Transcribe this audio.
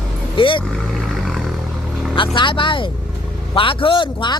อีก หักซ้ายไป ขวาขึ้นขวา